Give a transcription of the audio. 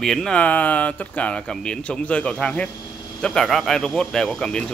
Biến tất cả là cảm biến chống rơi cầu thang hết. Tất cả các iRobot đều có cảm biến.